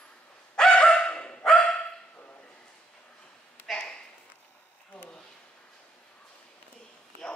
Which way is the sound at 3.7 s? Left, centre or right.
Centre.